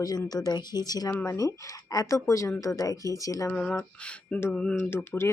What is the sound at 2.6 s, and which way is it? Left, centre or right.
Speech, left.